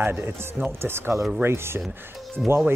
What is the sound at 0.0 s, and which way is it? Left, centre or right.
Speech, right.